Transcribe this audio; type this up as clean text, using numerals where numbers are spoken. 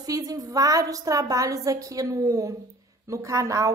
Fiz em vários trabalhos aqui no canal.